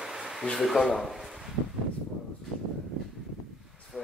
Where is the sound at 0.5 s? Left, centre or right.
Centre.